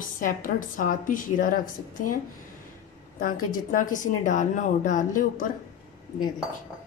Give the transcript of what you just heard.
Separate साथ भी शीरा रख सकते हैं ताकि जितना किसी ने डालना हो डाल ले ऊपर। ये देखिए।